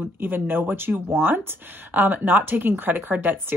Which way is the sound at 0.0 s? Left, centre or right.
Right.